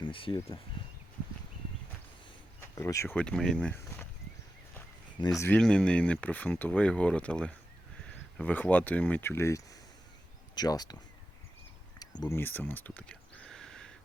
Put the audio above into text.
Не сіяти. Коротше, хоч ми і не звільнений, не прифронтовий город, але вихватуємо тюлей часто. Бо місце у нас тут таке.